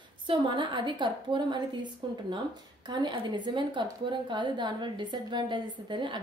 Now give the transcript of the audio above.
So మనం అది కర్పూరం అని తీసుకుంటున్నాం, కానీ అది నిజమైన కర్పూరం కాదు. దానివల్ల డిసడ్వాంటేజెస్ అని.